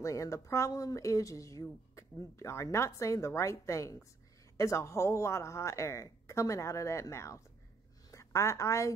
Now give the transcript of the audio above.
And the problem is you are not saying the right things. It's a whole lot of hot air coming out of that mouth. I